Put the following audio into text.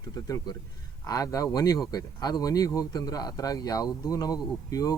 ಅಂತ ತಿಳ್ಕೊರಿ. ಅದ ಒನಿಗೆ ಹೋಗ್ತೈತೆ. ಅದು ಒನಿಗೆ ಹೋಗ್ತಂದ್ರೆ ಅದ್ರಾಗ ಯಾವುದೂ ನಮಗೆ ಉಪಯೋಗ.